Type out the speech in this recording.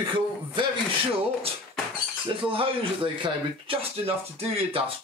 Very short little hose that they came with, just enough to do your dust.